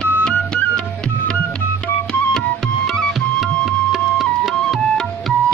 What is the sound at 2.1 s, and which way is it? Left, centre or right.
Music, centre.